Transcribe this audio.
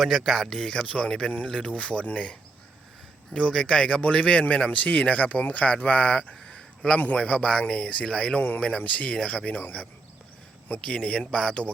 รรยากาศดีครับช่วงนี้เป็นฤดูฝนนี่ อยู่ใกล้ๆกับบริเวณแม่น้ำชีนะครับ ผมคาดว่า ลำห้วยพระบางนี่สิไหลลงแม่น้ำชีนะครับ พี่น้องครับ เมื่อกี้นี่เห็นปลาตัว